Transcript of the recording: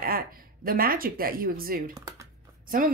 at the magic that you exude. Some of